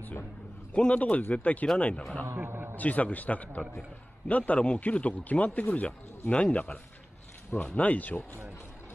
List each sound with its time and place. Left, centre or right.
0.7 s a man's voice: left
2.3 s a sound: right
2.7 s a man's voice: left